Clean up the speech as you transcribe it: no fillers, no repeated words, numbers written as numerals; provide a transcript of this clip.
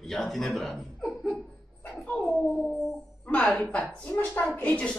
Ja ti ne branim. Mali pac. Imaš tanke. Ićeš.